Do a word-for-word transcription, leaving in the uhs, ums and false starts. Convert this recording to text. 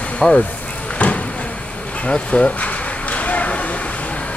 Hard. That's it.